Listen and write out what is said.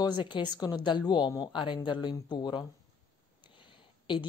Cose che escono dall'uomo a renderlo impuro. E